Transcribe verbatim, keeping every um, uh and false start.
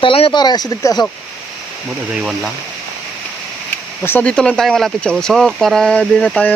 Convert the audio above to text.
Talang niya pare, si Digti Asok. Mod adaywan lang. Basta dito lang tayo malapit sa usok para di na tayo.